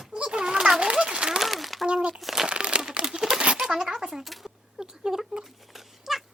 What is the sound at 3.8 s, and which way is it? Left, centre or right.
Speech, centre.